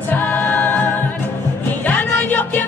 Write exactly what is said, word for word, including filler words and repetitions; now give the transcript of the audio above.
Y ya no hay Dios quien